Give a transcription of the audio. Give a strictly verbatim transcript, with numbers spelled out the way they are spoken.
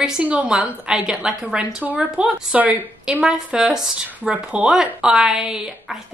Every single month I get like a rental report. So in my first report, I, I